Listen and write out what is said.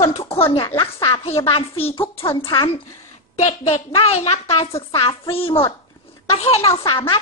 ทุกคนเนี่ยรักษาพยาบาลฟรีทุกชนชั้น เด็กๆได้รับการศึกษาฟรีหมด ประเทศเราสามารถ